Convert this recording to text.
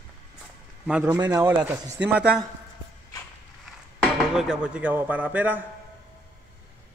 Μαντρωμένα όλα τα συστήματα. Από εδώ και από εκεί και από παραπέρα.